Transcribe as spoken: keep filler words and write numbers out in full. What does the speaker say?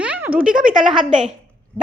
রুটি খাবি? তাহলে হাত দে।